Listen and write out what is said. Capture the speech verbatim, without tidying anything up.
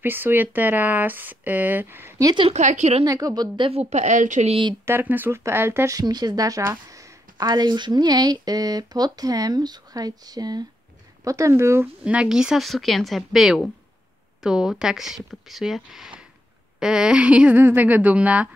Wpisuję teraz y, nie tylko Akironego, bo D W kropka P L, czyli darknesswolf kropka P L też mi się zdarza, ale już mniej. Y, potem, słuchajcie, potem był Nagisa w sukience. Był. Tu tak się podpisuje. Y, jestem z tego dumna.